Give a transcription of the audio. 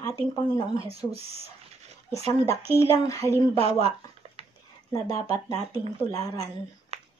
Ating Panginoong Hesus, isang dakilang halimbawa na dapat nating tularan.